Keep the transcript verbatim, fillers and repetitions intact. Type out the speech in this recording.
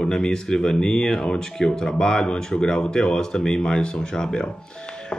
Na minha escrivaninha, onde que eu trabalho, onde que eu gravo T Os, também Imagem São Charbel.